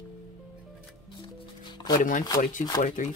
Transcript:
41, 42, 43,